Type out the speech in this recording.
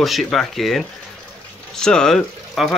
Push it back in. So I've